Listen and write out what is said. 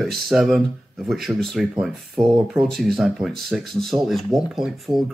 37, of which sugar is 3.4, protein is 9.6, and salt is 1.4.